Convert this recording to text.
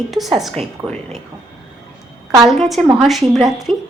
একটু সাবস্ক্রাইব করে রেখো। কাল গেছে মহাশিবরাত্রি।